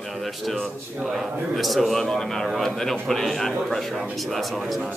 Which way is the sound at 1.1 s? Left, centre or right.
Centre.